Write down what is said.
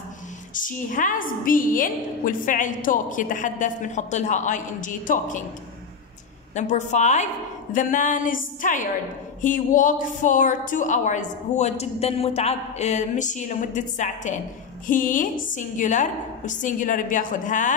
She has been والفعل talk يتحدث، بنحط لها ing، talking. Number 5، the man is tired. He walked for 2 hours. هو جدا متعب، مشي لمدة ساعتين. He singular، وال singular بياخد has.